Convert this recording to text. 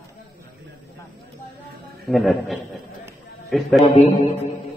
Minute. इस तरह।